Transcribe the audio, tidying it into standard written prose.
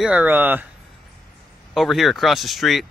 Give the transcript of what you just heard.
We are over here across the street.